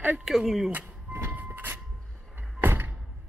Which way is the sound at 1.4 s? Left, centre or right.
Right.